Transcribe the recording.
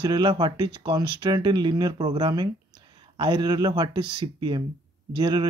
ରହିଲା, what is constraint in linear programming? ଆଇରେ ରହିଲା, what is CPM? ଜେରେ।